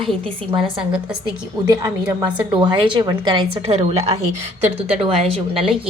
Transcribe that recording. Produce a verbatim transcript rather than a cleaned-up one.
आहे ती सीमाला सांगत असते की उद्या आम्ही रमाचं डोहाळे जेवण करायचं ठरवलं आहे, तर तू त्या डोहाळे जेवणाला ये.